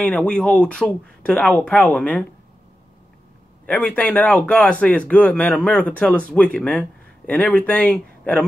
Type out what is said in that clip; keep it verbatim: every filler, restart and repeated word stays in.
That we hold true to our power, man. Everything that our God say is good, man. America tell us is wicked, man. And everything that